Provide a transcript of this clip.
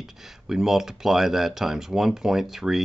We'd multiply that times 1.3